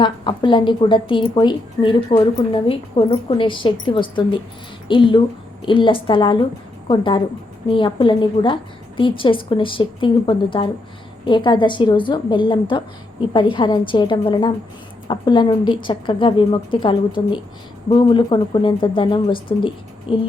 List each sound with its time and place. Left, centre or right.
0.0 s a woman's voice: centre